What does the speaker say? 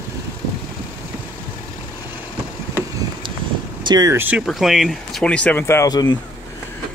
Interior is super clean, 27,000.